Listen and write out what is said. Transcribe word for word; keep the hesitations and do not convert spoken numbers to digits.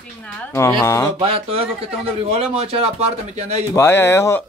Sin nada. Ajá. Esto, vaya, todo eso que están de frijoles vamos a echar aparte, mi tía Nelly. Vaya, eso.